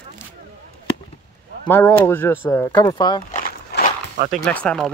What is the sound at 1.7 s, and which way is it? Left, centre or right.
Speech, centre.